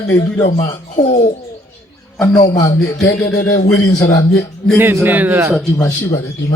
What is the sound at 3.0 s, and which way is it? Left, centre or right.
Speech, left.